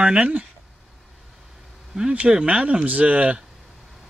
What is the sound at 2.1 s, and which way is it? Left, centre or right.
Speech, right.